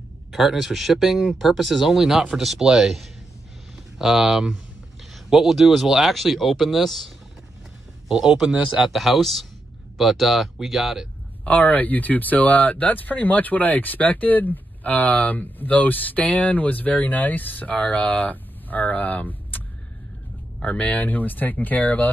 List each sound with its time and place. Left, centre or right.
0.3 s speech: centre
8.1 s speech: centre
11.4 s speech: left
20.6 s speech: left